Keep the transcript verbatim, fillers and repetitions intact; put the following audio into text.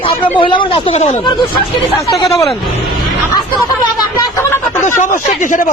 আপনার মহিলা মানুষ, আস্তে কথা বলেন, আস্তে কথা বলেন। আপনাদের সমস্যা কি সেটা বলেন।